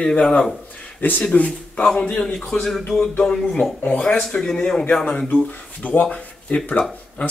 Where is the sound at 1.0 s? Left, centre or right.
Left.